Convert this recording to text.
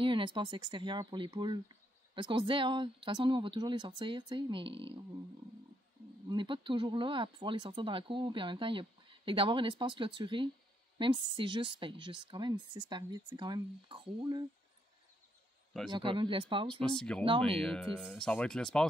Un espace extérieur pour les poules. Parce qu'on se disait, ah, de toute façon, nous, on va toujours les sortir, tu sais, mais on n'est pas toujours là à pouvoir les sortir dans la cour, puis en même temps, il y a. Fait que d'avoir un espace clôturé, même si c'est juste, ben, juste quand même 6 par 8, c'est quand même gros, là. Il y a quand même de l'espace. C'est pas si gros, non, mais ça va être l'espace.